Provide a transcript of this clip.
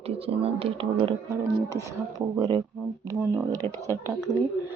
तिचे ना देठ वगैरे काढून ते साफ वगैरे करून धुवून वगैरे त्याच्यात टाकले.